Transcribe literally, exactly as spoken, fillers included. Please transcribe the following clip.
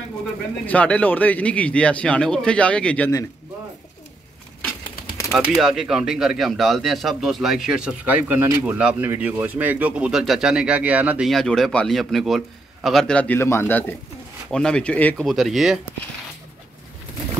कबूतर ਬਹਿੰਦੇ ਨਹੀਂ। ਸਾਡੇ ਲਾਹੌਰ ਦੇ ਵਿੱਚ ਨਹੀਂ ਗਿੱਜਦੇ ਆ ਸਿਆਣੇ, ਉੱਥੇ ਜਾ ਕੇ ਗਿੱਜ ਜਾਂਦੇ ਨੇ। अभी आके काउंटिंग करके हम डालते हैं। सब दोस्त like, share, subscribe करना नहीं भूलना अपने वीडियो को। इसमें एक दो कबूतर चाचा ने कहा कि है ना ਦਈਆਂ ਜੋੜੇ ਪਾਲੀ ਆਪਣੇ ਕੋਲ, ਅਗਰ ਤੇਰਾ ਦਿਲ ਮੰਨਦਾ ਤੇ। ਉਹਨਾਂ ਵਿੱਚੋਂ ਇੱਕ ਕਬੂਤਰ ਇਹ ਹੈ।